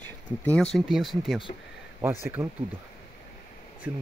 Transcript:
Intenso, intenso, intenso. Olha, secando tudo. Você não